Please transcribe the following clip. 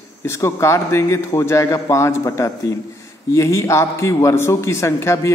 इसको काट देंगे तो हो जाएगा 5/3। यही आपकी वर्षों की संख्या भी।